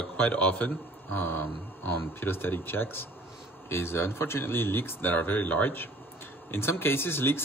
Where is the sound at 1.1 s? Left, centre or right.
Left.